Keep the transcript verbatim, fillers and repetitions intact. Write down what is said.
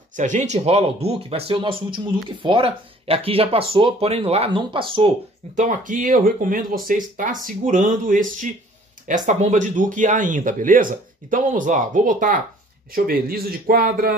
Se a gente rola o Duque, vai ser o nosso último Duque fora. Aqui já passou, porém lá não passou. Então aqui eu recomendo você estar segurando este, esta bomba de Duque ainda, beleza? Então vamos lá, vou botar, deixa eu ver, liso de quadra.